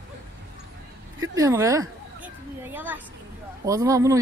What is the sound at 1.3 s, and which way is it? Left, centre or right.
A woman's voice, centre.